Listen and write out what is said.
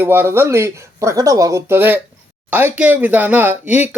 ವಾರದಲ್ಲಿ ಪ್ರಕಟವಾಗುತ್ತದೆ. ಆಯ್ಕೆ ವಿಧಾನ ಈ.